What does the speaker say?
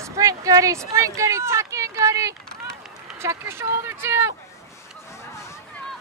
Sprint, Goody. Sprint, Goody. Tuck in, Goody. Check your shoulder, too.